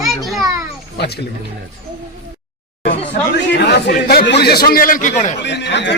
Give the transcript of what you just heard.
5 kilometre. তাহলে পুলিশের সঙ্গে এলেন কি করে?